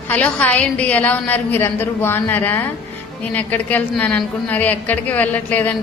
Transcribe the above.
Hello hi అండి, ఎలా ఉన్నారు మీరందరూ? బాగున్నారా? నేను ఎక్కడికి వెళ్తున్నాను అనుకుంటున్నారు? ఎక్కడికి వెళ్ళట్లేదండి.